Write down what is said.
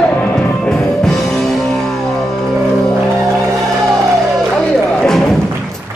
Arriba.